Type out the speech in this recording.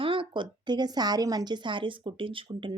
కొద్దిగా శారీ మంచి శారీస్ కుట్టించుకుంటున్నా.